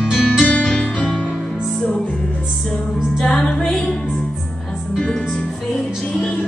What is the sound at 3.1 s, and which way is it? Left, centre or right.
Music, centre.